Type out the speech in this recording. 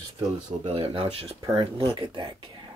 Just fill this little belly up. Now it's just purring. Look at that cat.